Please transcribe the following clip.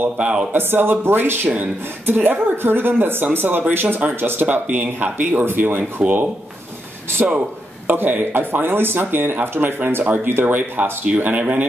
About? A celebration! Did it ever occur to them that some celebrations aren't just about being happy or feeling cool? So, okay, I finally snuck in after my friends argued their way past you, and I ran